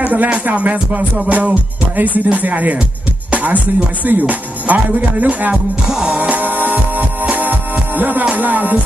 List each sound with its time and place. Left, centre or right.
0.0 s speech: right
3.3 s music: right
4.0 s speech: right
5.9 s music: centre
6.1 s music: right
8.4 s speech: right